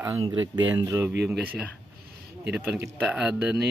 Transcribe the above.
Anggrek dendrobium guys ya. Di depan kita ada nih